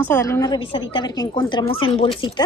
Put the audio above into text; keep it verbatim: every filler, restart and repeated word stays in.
Vamos a darle una revisadita a ver qué encontramos en bolsitas.